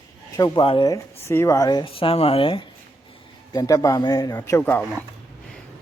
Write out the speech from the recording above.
ဖြုတ်ပါတယ်ဆေးပါတယ်စမ်းပါတယ်ပြန်တက်ပါမယ်ဒီမှာဖြုတ်ကောက်အောင်ပါ။